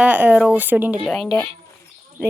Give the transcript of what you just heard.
Rose ചെടി ഉണ്ടല്ലോ, അതിന്റെ.